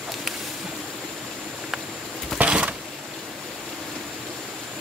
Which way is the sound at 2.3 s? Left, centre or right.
Right.